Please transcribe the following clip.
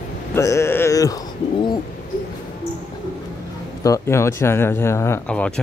北湖的173阿宝。